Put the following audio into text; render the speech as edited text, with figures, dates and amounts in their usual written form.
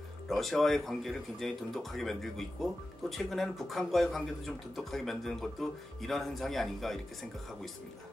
러시아와의 관계를 굉장히 돈독하게 만들고 있고 또 최근에는 북한과의 관계도 좀 돈독하게 만드는 것도 이런 현상이 아닌가 이렇게 생각하고 있습니다.